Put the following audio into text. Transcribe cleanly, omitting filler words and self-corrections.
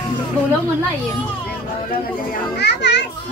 Bau leungeun lain. Bau leungeun yang.